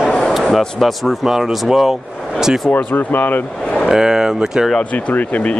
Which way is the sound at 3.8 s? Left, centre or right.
Centre.